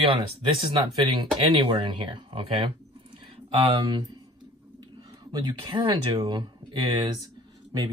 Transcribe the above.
Be honest, this is not fitting anywhere in here, okay? What you can do is maybe